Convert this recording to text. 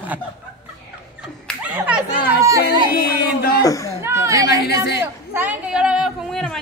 Ay, qué lindo. No, imagínese. Saben que yo lo veo con un hermanito.